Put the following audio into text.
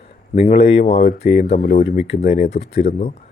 നിങ്ങളെയും ആ വ്യക്തിയെയും തമ്മിൽ ഒരുമിക്കുന്നതിനെ എതിർത്തിരുന്നു.